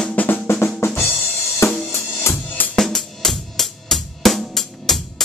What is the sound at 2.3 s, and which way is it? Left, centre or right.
Music, left.